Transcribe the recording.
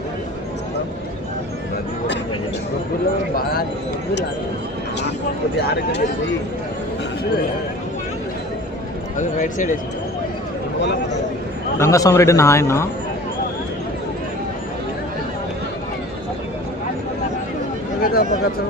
Right side. Rangaswamy Reddy నాయన.